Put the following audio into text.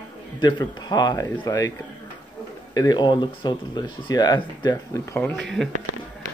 Different pies, like, and they all look so delicious. Yeah, that's definitely pumpkin.